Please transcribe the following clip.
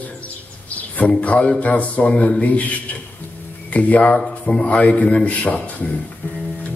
Von kalter Sonne Licht, gejagt vom eigenen Schatten.